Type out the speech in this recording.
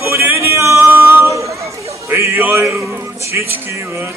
Chudenia, aj ručičky.